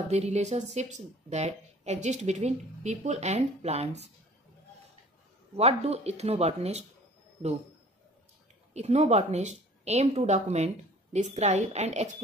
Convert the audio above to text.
The relationships that exist between people and plants. What do ethnobotanists do? Ethnobotanists aim to document, describe and explain.